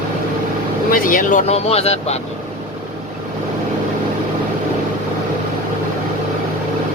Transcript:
ไม่สิเห็นรถนอมอสัตว์บาดนี่